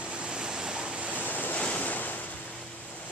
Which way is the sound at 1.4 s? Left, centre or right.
Left.